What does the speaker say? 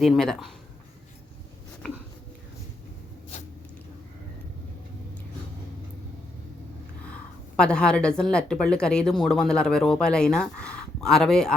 దీని మీద. 16 డజన్ల అరటిపళ్ళు ఖరీదు 360 రూపాయలు అయినా 60.